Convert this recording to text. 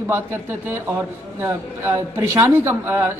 बात करते थे और परेशानी का।